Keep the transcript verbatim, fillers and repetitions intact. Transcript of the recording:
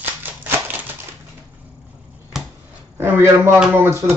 And we got a Modern Moments for the